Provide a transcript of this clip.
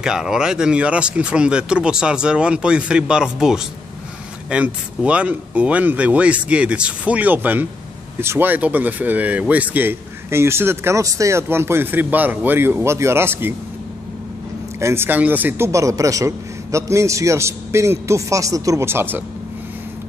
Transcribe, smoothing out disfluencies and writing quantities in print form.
Car, all right, and you are asking from the turbocharger 1.3 bar of boost, and when the wastegate is fully open, it's wide open the wastegate, and you see that cannot stay at 1.3 bar what you are asking, and it's coming, let's say, 2 bar the pressure, that means you are spinning too fast the turbocharger.